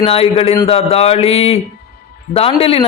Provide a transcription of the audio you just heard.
ನಾಯಿಗಳಿಂದ ದಾಳಿ. ದಾಂಡೇಲಿ.